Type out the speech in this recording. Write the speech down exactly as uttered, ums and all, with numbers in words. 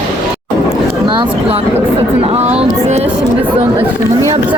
Naz kulaklık satın aldı. Şimdi size onun açılımını yapacağım.